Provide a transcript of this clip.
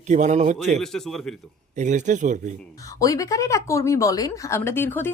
কি বানানো হচ্ছে? ওই এগলেসটা সুগার ফ্রি তো। এগলেসটা সুগার ফ্রি। ওই বেকারির এক কর্মী বলেন, আমরা দীর্ঘদিন।